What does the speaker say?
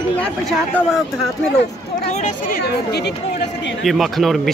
यार प्रसाद तो हाथ में लो, थोड़ा सा दे दो दीदी, थोड़ा सा देना। ये माखन और।